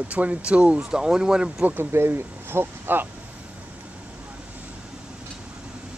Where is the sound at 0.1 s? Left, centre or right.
Right.